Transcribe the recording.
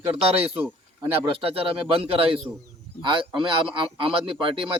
કરતા રહીશું અને આ ભ્રષ્ટાચાર અમે બંધ કરાવીશું. આ અમે આમ આદમી પાર્ટીમાં.